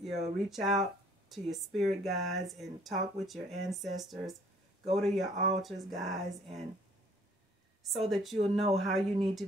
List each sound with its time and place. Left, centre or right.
0.0 s speech: centre
7.9 s speech: centre
8.4 s speech: right
8.7 s speech: centre